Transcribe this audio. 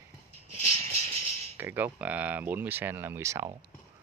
Cái gốc 40 cm là 16.